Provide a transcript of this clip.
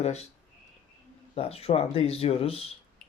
Arkadaşlar, şu anda izliyoruz.